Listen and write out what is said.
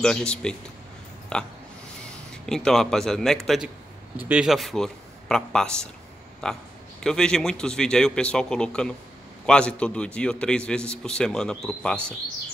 A respeito, tá? Então, rapaziada, néctar de beija-flor para pássaro, tá? Que eu vejo em muitos vídeos aí o pessoal colocando quase todo dia ou 3 vezes por semana pro pássaro.